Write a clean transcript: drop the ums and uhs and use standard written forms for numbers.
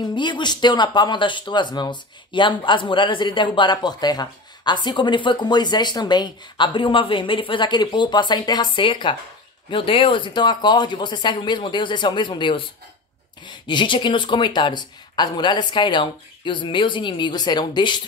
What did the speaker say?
Inimigos teus na palma das tuas mãos, e as muralhas ele derrubará por terra. Assim como ele foi com Moisés também, abriu o mar vermelho e fez aquele povo passar em terra seca. Meu Deus, então acorde, você serve o mesmo Deus, esse é o mesmo Deus. Digite aqui nos comentários: as muralhas cairão e os meus inimigos serão destruídos.